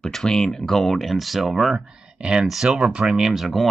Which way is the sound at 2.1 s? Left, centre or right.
Right.